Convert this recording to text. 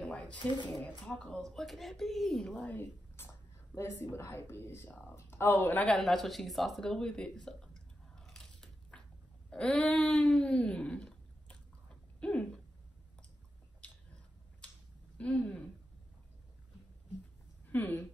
Like chicken and tacos. What could that be? Like, let's see what the hype is, y'all. Oh, and I got a nacho cheese sauce to go with it. So.